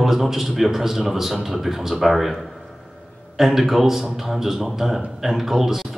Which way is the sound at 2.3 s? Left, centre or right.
Centre.